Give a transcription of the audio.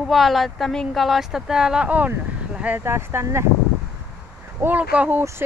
Kuvailla, että minkälaista täällä on. Lähdetään tänne ulkohuussi.